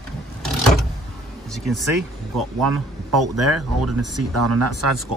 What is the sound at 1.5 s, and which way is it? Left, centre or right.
A man's voice, centre.